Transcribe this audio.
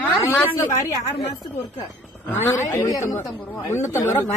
வரி 6 மாசத்துக்கு ஒருக்க. 1350 ரூபா.